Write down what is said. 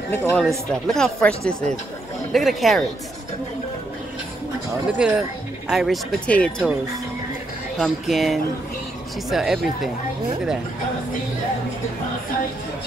Look at all this stuff. Look how fresh this is. Look at the carrots. Oh, look at the Irish potatoes. Pumpkin. She sell everything. Look at that.